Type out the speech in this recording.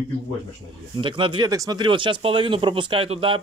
Ты возьмешь на две. Ну, так на две, так смотри, вот сейчас половину пропускаю туда,